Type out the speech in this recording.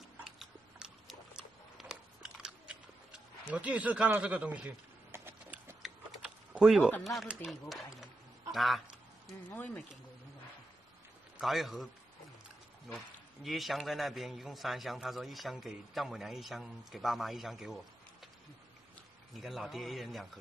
我第一次看到这个东西。可以不？跟那是第一个看见。啊。嗯，我也没见过这种东西。搞一盒，我一箱在那边，一共3箱。他说一箱给丈母娘，一箱给爸妈，一箱给我。你跟老爹一人2盒。